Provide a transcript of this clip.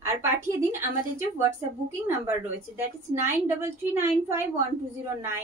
আর পাঠিয়ে দিন আমাদের যে WhatsApp booking number রয়েছে, that is 93395120 9।